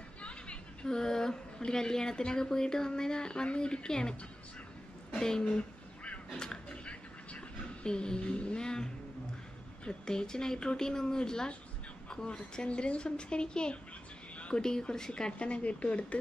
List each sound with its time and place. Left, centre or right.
0.8 s speech: centre
5.1 s a sound: centre
5.4 s a sound: left
8.3 s speech: left
8.5 s speech: centre
15.3 s speech: left